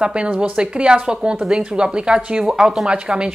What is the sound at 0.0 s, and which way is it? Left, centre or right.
A woman's voice, right.